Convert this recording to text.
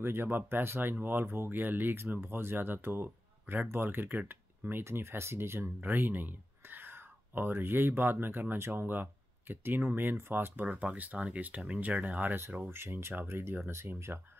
क्योंकि जब आप पैसा इन्वॉल्व हो गया लीग्स में बहुत ज़्यादा, तो red ball cricket में इतनी फैसिनेशन रही नहीं है। और यही बात मैं करना चाहूँगा कि तीनों main fast bowler Pakistan के इस टाइम इंजर्ड हैं, हारिस रऊफ़, शाहीन शाह अफरीदी और नसीम शाह।